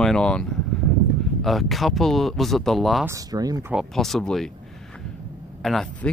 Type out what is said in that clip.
Went on a couple, was it the last stream possibly? And I think